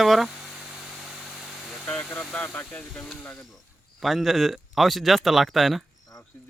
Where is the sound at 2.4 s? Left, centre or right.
Left.